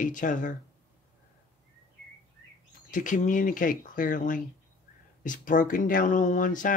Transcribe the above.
each other, to communicate clearly. It's broken down on one side.